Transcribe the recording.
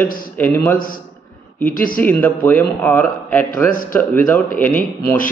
Animals, etc. in the poem are at rest without any motion.